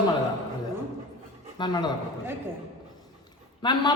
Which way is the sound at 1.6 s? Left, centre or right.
Centre.